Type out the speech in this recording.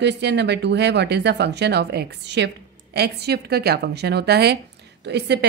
Question number 2 है, what is the function of X shift. X shift का क्या function होता है? तो इससे